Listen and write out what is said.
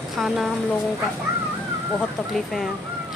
खाना हम लोगों का बहुत तकलीफ़ें हैं।